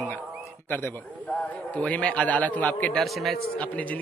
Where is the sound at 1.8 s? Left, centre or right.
Centre.